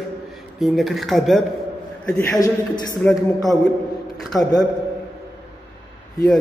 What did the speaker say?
لأن كتلقى باب. هذه حاجة اللي كتحسب لهذا المقاول، كتلقى باب هي.